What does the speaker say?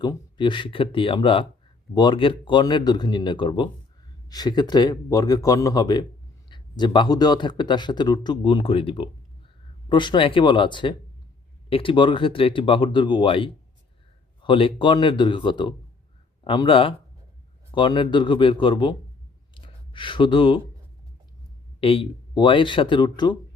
প্রিয় শিক্ষার্থী, আমরা বর্গের কর্ণের দৈর্ঘ্য নির্ণয় করব। সেক্ষেত্রে বর্গের কর্ণ হবে যে বাহু দেওয়া থাকবে তার সাথে √2 গুণ করে দিব। প্রশ্ন একে বলা আছে, একটি বর্গক্ষেত্রে একটি বাহুর দৈর্ঘ্য ওয়াই হলে কর্ণের দৈর্ঘ্য কত? আমরা কর্ণের দৈর্ঘ্য বের করব শুধু এই ওয়াইয়ের সাথে √2।